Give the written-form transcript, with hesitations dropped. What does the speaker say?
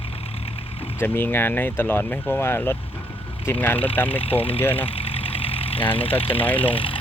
จะมีงานให้ตลอดไหมเพราะว่ารถ ทีมงานรถดัมแมคโครมันเยอะเนาะ งานมันก็จะน้อยลง